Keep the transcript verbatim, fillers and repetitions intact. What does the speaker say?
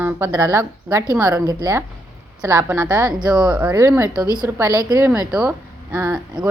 पदराला गाठी मारून घेतल्या. चला आपण आता जो रीळ मिळतो, वीस रुपयाला एक रीळ मिळतो.